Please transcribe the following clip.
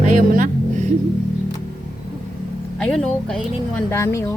Ayaw mo na? Ayun oh, kainin mo, ang dami oh.